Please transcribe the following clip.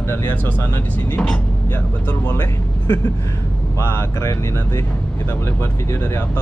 Ada lihat suasana di sini. Ya, betul boleh. Wah, keren nih, nanti kita boleh buat video dari atas.